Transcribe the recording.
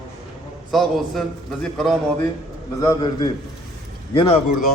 Sağ olsun, bizi kıramadı, bize verdi. Yine burada.